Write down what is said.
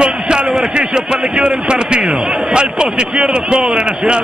Gonzalo Bergessio para liquidar el partido. Al poste izquierdo cobra Nacional.